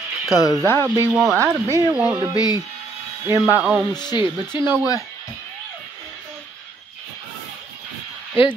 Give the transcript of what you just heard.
Cause I'd have been wanting to be in my own shit. But you know what? It